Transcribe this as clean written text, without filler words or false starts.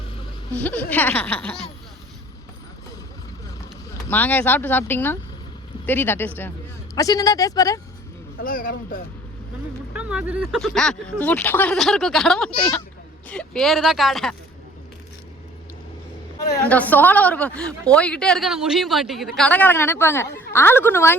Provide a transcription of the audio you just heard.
மாங்காய் சாப்பிட்டு சாப்பிட்டீங்கன்னா தெரியுதா டேஸ்ட்டு? அஸ்வின் தான் டேஸ்ட் பாரு. முட்டை மாதிரி தான் இருக்கும். கடை முட்டையா பேரு தான் கடை. இந்த சோளம் ஒரு போய்கிட்டே இருக்க முடிய மாட்டேங்குது. கடைக்காரங்க நினைப்பாங்க ஆளுக்கு ஒன்று வாங்கி.